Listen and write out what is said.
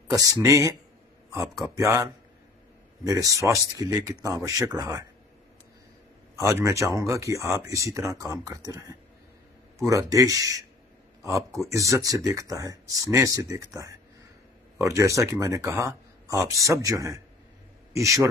का स्नेह, आपका प्यार मेरे स्वास्थ्य के लिए कितना आवश्यक रहा है। आज मैं चाहूंगा कि आप इसी तरह काम करते रहें। पूरा देश आपको इज्जत से देखता है, स्नेह से देखता है और जैसा कि मैंने कहा, आप सब जो हैं ईश्वर।